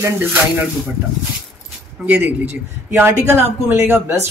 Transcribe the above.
Designer दुपट्टा, ये देख लीजिए। ये आर्टिकल आपको मिलेगा बेस्ट।